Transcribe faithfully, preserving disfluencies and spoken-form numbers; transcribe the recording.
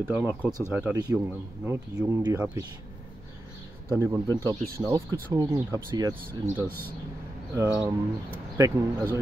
Da nach kurzer Zeit hatte ich Junge. Ne? Die Jungen, die habe ich dann über den Winter ein bisschen aufgezogen, habe sie jetzt in das ähm, Becken, also